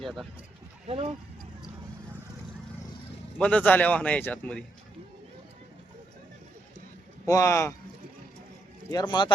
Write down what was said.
आता बंदच झाल्या वाहना याच्या आतमध्ये. वा, येरमाळा.